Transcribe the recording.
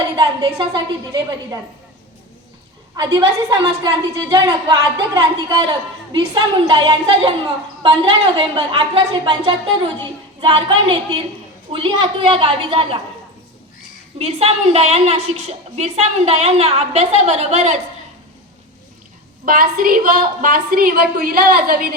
बलिदान, देशासाठी दिले बलिदान. आदिवासी समाजक्रांतीचे जनक व आद्य क्रांतिकारक बिरसा मुंडा यांचा जन्म 15 नोव्हेंबर 1875 रोजी झारखंड येथील उलीहातू या गावी झाला. बिरसा मुंडा यांना अभ्यासाबरोबरच बासरी व टुईला वाजविणे.